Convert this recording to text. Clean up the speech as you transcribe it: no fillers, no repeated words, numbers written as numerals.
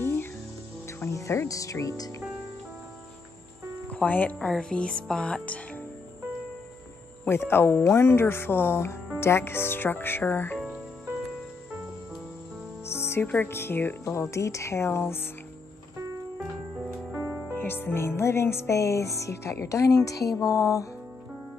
23rd Street. Quiet RV spot with a wonderful deck structure. Super cute little details. Here's the main living space. You've got your dining table.